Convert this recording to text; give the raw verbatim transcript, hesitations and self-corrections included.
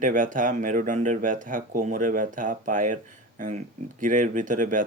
ব্যথা, মেরুদণ্ডের ব্যথা, কোমরে ব্যথা, পায়ের গিরের ভিতরে ব্যথা।